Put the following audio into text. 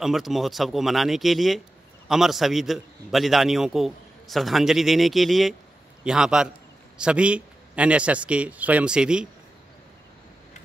अमृत महोत्सव को मनाने के लिए, अमर शहीद बलिदानियों को श्रद्धांजलि देने के लिए यहाँ पर सभी एनएसएस के स्वयंसेवी।